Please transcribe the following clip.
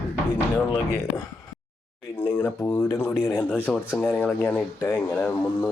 പിന്നെ ഇങ്ങനെ പൂരം കൂടി എന്തോ ഷോർട്സും കാര്യങ്ങളൊക്കെയാണ് ഇട്ട് ഇങ്ങനെ.